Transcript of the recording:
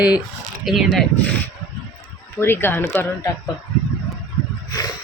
हे नाही, पुरी घाण करून टाकतो.